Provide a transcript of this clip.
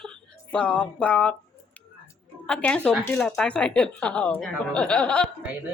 ศอก ศอก เอาแกงส้มติล่ะ ตักใส่เรา ไปเด้อ